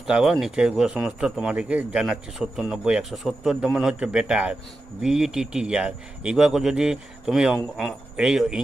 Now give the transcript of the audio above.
তারপর নিচে এগুলো সমস্ত তোমাদেরকে জানাচ্ছি। 70, 90, 170 যেমন হচ্ছে বেটার, BETTER। এগুলোকে যদি তুমি এই।